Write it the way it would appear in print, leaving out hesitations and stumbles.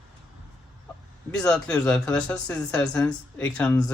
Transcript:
Biz atlıyoruz arkadaşlar. Siz isterseniz ekranınızı